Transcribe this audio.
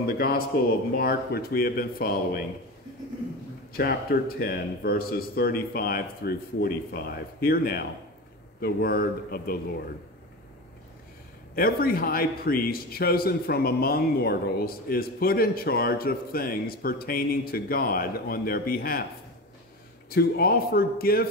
The Gospel of Mark, which we have been following, chapter 10, verses 35 through 45. Hear now the word of the Lord. Every high priest chosen from among mortals is put in charge of things pertaining to God on their behalf, to offer gifts